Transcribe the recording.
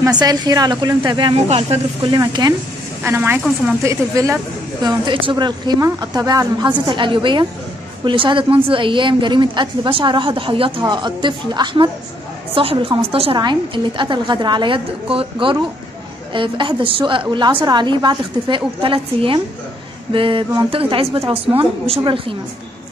مساء الخير على كل متابعي موقع الفجر في كل مكان. أنا معاكم في منطقة الفيلا في منطقة شبرا الخيمة التابعة لمحافظة القليوبية، واللي شهدت منذ أيام جريمة قتل بشعة راح ضحيتها الطفل أحمد صاحب ال 15 عام اللي اتقتل غدر على يد جاره في إحدى الشقق، واللي عثر عليه بعد اختفائه ب3 أيام بمنطقة عزبة عثمان بشبرا الخيمة.